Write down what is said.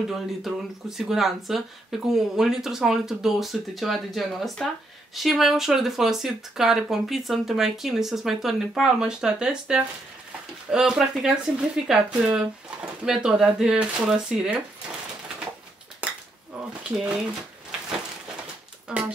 De un litru, cu siguranță. Cred că un litru sau un litru 200, ceva de genul ăsta. Și e mai ușor de folosit, că are pompiță, nu te mai chinui să-ți mai torni în palmă și toate astea. Practic am simplificat metoda de folosire. Ok.